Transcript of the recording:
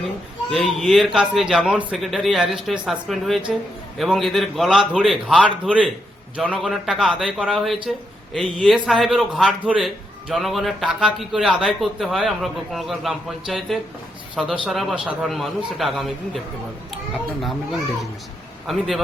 এই ইয়ের কাছে যেমন সেক্রেটারি অ্যারেস্ট হয়ে সাসপেন্ড হয়েছে এবং এদের গলা ধরে ঘাড় ধরে জনগণের টাকা আদায় করা হয়েছে, এই ইয়ে সাহেবেরও ঘাড় ধরে জনগণের টাকা কি করে আদায় করতে হয় আমরা গোকর্ণগড় গ্রাম পঞ্চায়েতের সদস্যরা বা সাধারণ মানুষ সেটা আগামী দিন দেখতে পাবে। আপনার নাম এবং ডেজিগনেশন? আমি দেবা।